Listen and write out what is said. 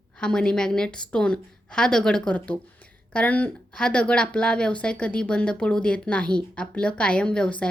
हा मनी magnet stone, हा दगड करतो. कारण हा दगड आपला व्यवसाय कधी बंद पडू देत नाही, आपलं कायम व्यवसाय.